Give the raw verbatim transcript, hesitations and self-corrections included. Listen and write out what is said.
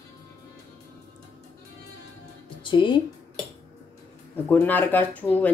እቺ ጎና አድርጋችሁ።